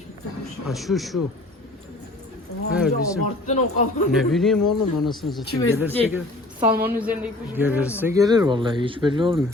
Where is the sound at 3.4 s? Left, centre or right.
Left.